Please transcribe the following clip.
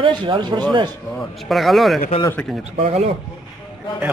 Άλλες φορές λες. Σε παρακαλώ, ρε. Δεν θα λέω στα κινητά. Σε παρακαλώ.